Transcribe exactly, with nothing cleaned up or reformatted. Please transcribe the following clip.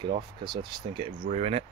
It off because I just think it'd ruin it.